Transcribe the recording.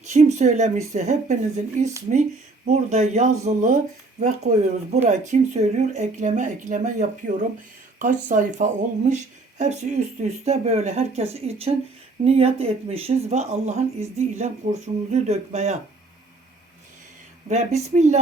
Kim söylemişse hepinizin ismi burada yazılı ve koyuyoruz. Buraya kim söylüyor? Ekleme ekleme yapıyorum. Kaç sayfa olmuş? Hepsi üst üste böyle herkes için niyet etmişiz ve Allah'ın izniyle kurşunumuzu dökmeye. Ve Bismillah.